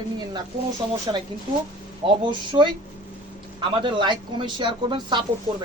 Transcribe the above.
নিয়েন না, কোনো সমস্যা নাই, কিন্তু অবশ্যই আমাদের like comment share করবেন, সাপোর্ট করবেন।